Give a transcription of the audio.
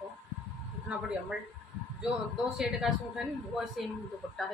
इतना बढ़िया जो दो शेड का सूट है ना, वो सेम दुपट्टा है।